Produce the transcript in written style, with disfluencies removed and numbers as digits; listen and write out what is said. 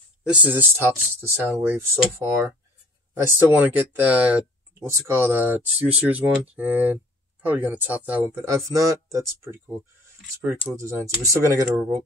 This tops the Soundwave so far. I still want to get that, what's it called, that Studio Series one, and probably gonna top that one, but if not, that's pretty cool. It's pretty cool design. So we're still gonna get a